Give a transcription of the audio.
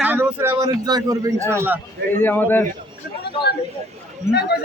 বছর আবার জয় করবে ইনশাআল্লাহ। এই যে আমাদের।